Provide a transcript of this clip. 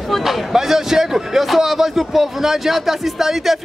Mas eu chego, eu sou a voz do povo, não adianta se estar é.